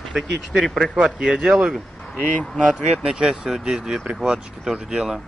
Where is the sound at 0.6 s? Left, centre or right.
Centre.